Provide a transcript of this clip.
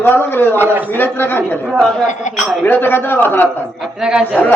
లేదు వాసన. వీడొచ్చిన కాంచెలే, వీడొచ్చిన కాంచెలే వాసన వస్తాను. వచ్చిన కాంచె.